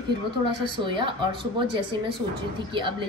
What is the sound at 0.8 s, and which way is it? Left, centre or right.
Speech, centre.